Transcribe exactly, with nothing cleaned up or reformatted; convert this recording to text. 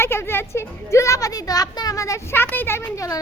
খেলতে যাচ্ছি ঝুলাপাতি। তো আপনারা আমাদের সাথেই থাকবেন, চলুন।